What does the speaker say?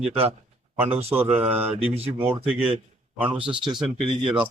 যেটা পাণ্ডবেশ্বর ডিভিসি মোড় থেকে পাণ্ডবেশ্বর স্টেশন পেরিয়ে যে রাস্তা।